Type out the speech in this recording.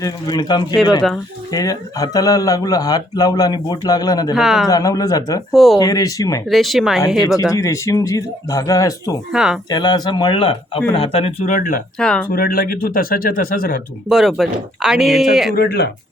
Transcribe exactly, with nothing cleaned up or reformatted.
विणकाम केलेलं आहे. हे बघा. हे हाताला लागलं, हात लावला आणि बोट लागला ना त्याला, हा. तर जाणवलं जातं हो. की हे रेशीम आहे. रेशीम आहे. हे बघा. आणि त्याची जी रेशीम जी धागा असतो हा त्याला असं मळला आपण, हाताने चुरडला, हा चुरडला की तो तसाच्या तसाच राहतो. बरोबर. आणि ह्याचा चुरडला.